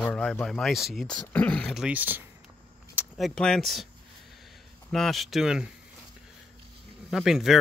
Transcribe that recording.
Where I buy my seeds, at least. Eggplants, not being very